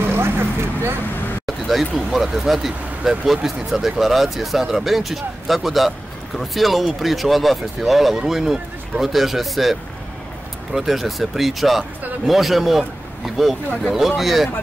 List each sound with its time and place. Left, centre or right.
0.1 s speech: right
1.4 s a sound: centre
2.1 s speech: centre